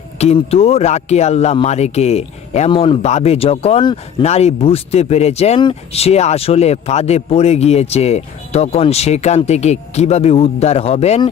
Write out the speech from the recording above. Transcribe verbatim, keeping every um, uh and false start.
কিন্তু রাখে আল্লাহ মারেকে। এমনভাবে যখন নারী বুঝতে পেরেছেন সে আসলে ফাঁদে পড়ে গিয়েছে, তখন সেখান থেকে কিভাবে উদ্ধার হবেন।